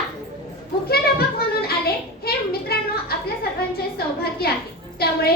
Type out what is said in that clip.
मुख्याध्यापक म्हणून आले, हे मित्रांनो आपल्या सर्वांचे सौभाग्य आहे. त्यामुळे.